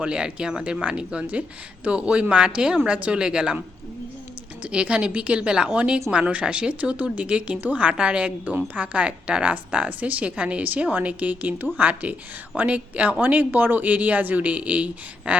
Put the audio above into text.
বলে আর কি আমাদের মানিকগঞ্জের। তো ওই মাঠে আমরা চলে গেলাম। এখানে বিকেলবেলা অনেক মানুষ আসে, চতুর্দিকে কিন্তু হাঁটার একদম ফাঁকা একটা রাস্তা আছে, সেখানে এসে অনেকেই কিন্তু হাঁটে। অনেক অনেক বড় এরিয়া জুড়ে এই